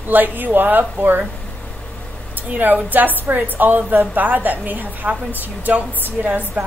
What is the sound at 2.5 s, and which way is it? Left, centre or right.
A woman's voice, right.